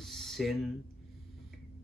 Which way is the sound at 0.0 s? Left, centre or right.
Centre.